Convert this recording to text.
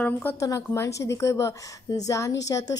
করতো না, মানুষ দি কইব জানিস এত।